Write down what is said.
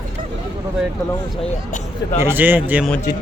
এই যে মসজিদ।